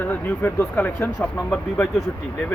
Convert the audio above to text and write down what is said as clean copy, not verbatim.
New Ferdous collection, shop number 2/64, level.